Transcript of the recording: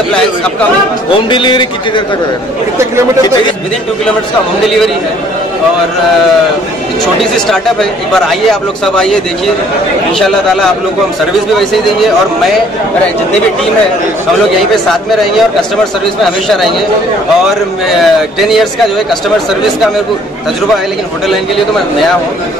Plans upcoming. Home delivery कितनी देर तक है? कितने किलोमीटर तक? विदिन 2 किलोमीटर का होम डिलीवरी है और एक छोटी सी स्टार्टअप है। एक बार आइए, आप लोग सब आइए, देखिए। इंशाअल्लाह ताला आप लोग को हम सर्विस भी वैसे ही देंगे और मैं, मेरा जितनी भी टीम है, हम लोग यहीं पे साथ में रहेंगे और कस्टमर सर्विस में हमेशा रहेंगे। और 10 इयर्स का जो है कस्टमर सर्विस का मेरे को तजुर्बा है, लेकिन होटल लाइन के लिए तो मैं नया हूँ।